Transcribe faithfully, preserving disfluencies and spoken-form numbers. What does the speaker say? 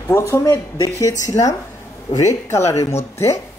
প্রথমে দেখিয়েছিলাম রেড কালারের মধ্যে।